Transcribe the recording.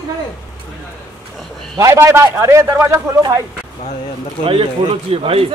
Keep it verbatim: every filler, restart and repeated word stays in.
भाई भाई भाई, अरे दरवाजा खोलो भाई। भाई अंदर कोई नहीं जाएगा। भाई एक फोटो चाहिए भाई।